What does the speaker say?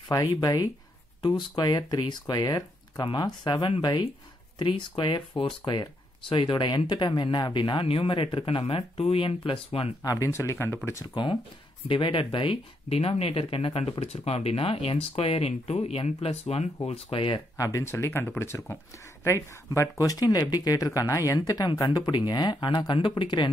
5 by 2 square 3 square comma 7 by 3 square 4 square. So இதோட nth term என்ன அப்படின்னா நியூமரேட்டருக்கு நம்ம 2n plus 1 அப்படின்னு சொல்லி கண்டுபிடிச்சிருக்கோம். டிவைடட் பை டினாமினேட்டருக்கு என்ன கண்டுபிடிச்சிருக்கோம் அப்படின்னா n square into n plus 1 whole square அப்படின்னு சொல்லி கண்டுபிடிச்சிருக்கோம். ரைட், பட் கொஸ்டின்ல எப்படி கேட்டிருக்கான்னா nth term கண்டுபிடிங்க, ஆனால் கண்டுபிடிக்கிற